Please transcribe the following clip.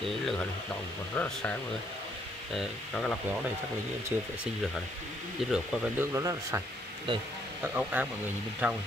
Cái lửa này hoạt động còn rất là sáng mọi người. Đấy, có cái lọc gió này chắc là chưa vệ sinh rửa này, chứ rửa qua cái nước nó rất là sạch. Đây, các ốc ác mọi người nhìn bên trong này.